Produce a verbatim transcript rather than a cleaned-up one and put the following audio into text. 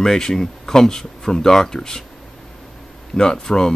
Information comes from doctors, not from